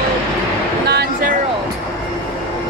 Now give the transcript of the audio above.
9-0.